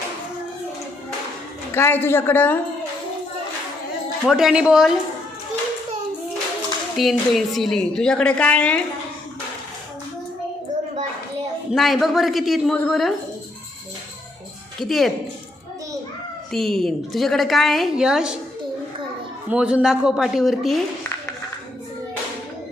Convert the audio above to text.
काय आहे तुझ्याकडं? मोठ्याने बोल. तीन पेन्सिली. तुझ्याकडे काय आहे? नाही, बघ बरं किती आहेत, मोज बरं किती आहेत. तीन. तुझ्याकडे काय आहे यश? मोजून दाखव पाठीवरती.